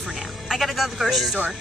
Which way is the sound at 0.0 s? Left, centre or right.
Centre.